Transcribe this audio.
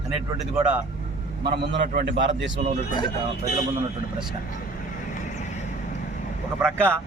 అనేటువంటిది కూడా మన ముందున్నటువంటి భారతదేశంలో ఉన్నటువంటి ప్రజల ముందున్నటువంటి ప్రశ్న. ఒక ప్రక్క.